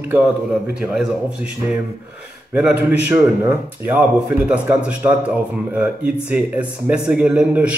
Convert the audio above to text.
Stuttgart oder wird die Reise auf sich nehmen. Wäre natürlich schön, ne? Ja, wo findet das Ganze statt? Auf dem ICS-Messegelände.